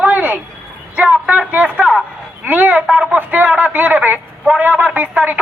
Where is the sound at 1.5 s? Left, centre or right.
Right.